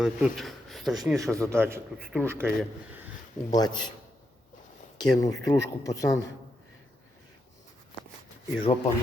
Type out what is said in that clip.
Тут страшніша задача, тут стружка є у баці. Кинув стружку пацан і жопа.